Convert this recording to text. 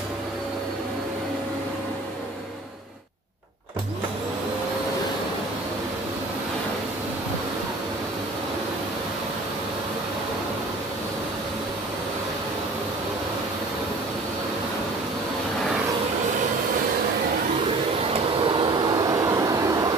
(no speech)